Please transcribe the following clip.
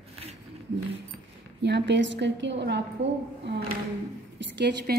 यहाँ पेस्ट करके और आपको स्केच पेन।